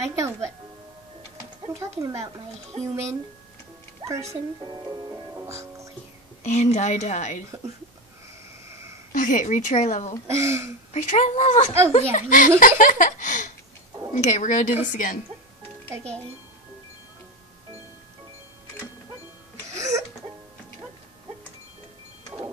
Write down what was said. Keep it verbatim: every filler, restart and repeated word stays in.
I know, but I'm talking about my human person. All clear. And I died. Okay, retry level. Retry level! Oh, yeah. Okay, we're gonna do this again. Okay.